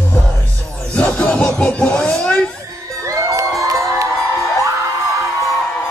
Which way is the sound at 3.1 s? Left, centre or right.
Right.